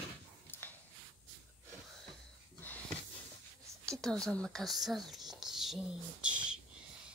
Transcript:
Que tal usar uma calça legging, gente?